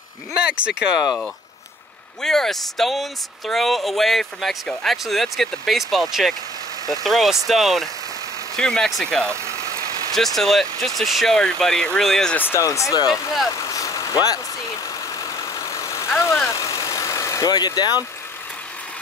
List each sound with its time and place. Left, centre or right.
0.5 s speech: centre
2.2 s speech: centre
9.3 s vehicle: right
10.1 s speech: centre
12.5 s speech: left
13.5 s vehicle: left
17.5 s speech: left